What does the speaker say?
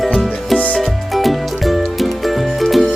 Condense.